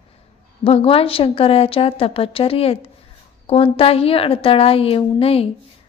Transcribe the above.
भगवान शंकराच्या तपश्चर्येत कोणताही अडथळा येऊ नये.